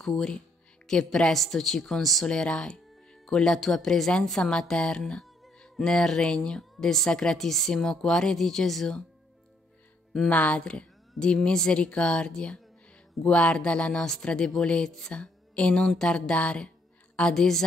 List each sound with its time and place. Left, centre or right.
0.0 s a woman's voice: centre
2.2 s a woman's voice: centre
10.3 s a woman's voice: left